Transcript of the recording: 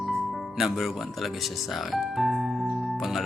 Number one talaga siya sa akin.